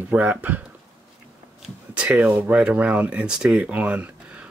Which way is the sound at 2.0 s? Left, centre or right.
Centre.